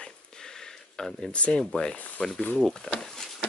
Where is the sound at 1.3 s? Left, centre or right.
Left.